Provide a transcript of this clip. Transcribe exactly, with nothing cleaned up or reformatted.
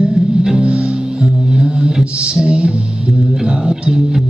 I'm not a saint, but I'll do.